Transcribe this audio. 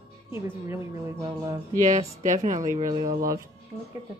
He was really, really well loved. Yes, definitely really well loved. Look at the